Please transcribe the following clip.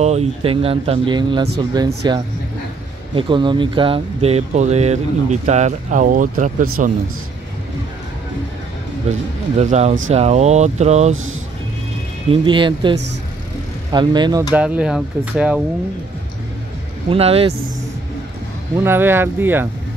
Y tengan también la solvencia económica de poder invitar a otras personas, ¿verdad? O sea, a otros indigentes, al menos darles, aunque sea una vez al día.